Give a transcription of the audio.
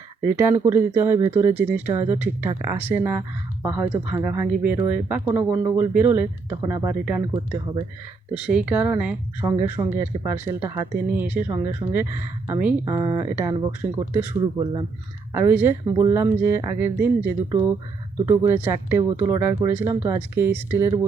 Return করে দিতে হয়, ভেতরের জিনিসটা হয়তো ঠিকঠাক আসে না বা হয়তো ভাঙাভাঙি বেরোয় বা কোনো গণ্ডগোল বেরোলে তখন আবার রিটার্ন করতে হবে। তো সেই কারণে সঙ্গে সঙ্গে আর কি পার্সেলটা হাতে নিয়ে এসে সঙ্গে সঙ্গে আমি এটা আনবক্সিং করতে শুরু করলাম। আর ওই যে বললাম যে আগের দিন যে দুটো দুটো করে চারটে বোতল অর্ডার করেছিলাম, তো আজকে এই স্টিলের।